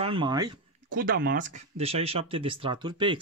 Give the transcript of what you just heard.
Mai cu damasc de 67 de straturi pe